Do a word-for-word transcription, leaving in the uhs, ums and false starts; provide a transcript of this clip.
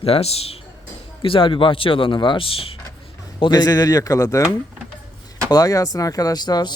Güzel bir bahçe alanı var. O mezeleri yakaladım. Kolay gelsin arkadaşlar.